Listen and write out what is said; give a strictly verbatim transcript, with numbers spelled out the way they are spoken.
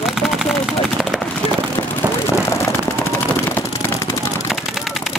Right back there.